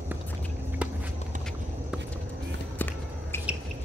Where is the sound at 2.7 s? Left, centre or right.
Centre.